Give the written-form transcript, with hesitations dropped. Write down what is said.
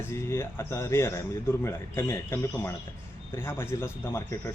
भाजी ही आता रेअर आहे, म्हणजे दुर्मिळ आहे, कमी आहे, कमी प्रमाणात आहे. तर ह्या भाजीला सुद्धा मार्केट रेट.